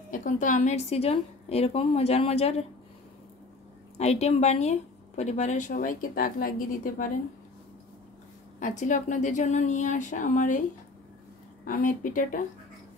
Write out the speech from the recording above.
এখন তো আমের সিজন, এরকম মজার মজার আইটেম বানিয়ে পরিবারের সবাইকে তাক লাগিয়ে দিতে পারেন। আজ ছিল আপনাদের জন্য নিয়ে আসা আমার এই আমের পিঠাটা।